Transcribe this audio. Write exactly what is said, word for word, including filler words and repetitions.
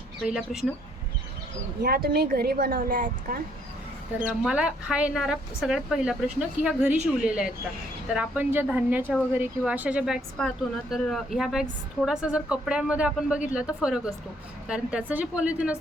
पहिला प्रश्न. ह्या तुम्ही घरी बनवल्या आहेत का? तर मला हा येणारा सगळ्यात पहिला प्रश्न की ह्या घरी शिवलेल्या आहेत का? तर आपण ज्या धान्याच्या वगैरे किंवा अशा ज्या बॅग्स पाहतो ना, तर ह्या बॅग्स थोडासा जर कपड्यांमध्ये आपण बघितलं तर फरक असतो, कारण त्याचं जे पॉलिथिन असतं.